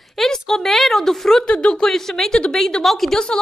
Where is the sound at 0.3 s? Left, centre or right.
Centre.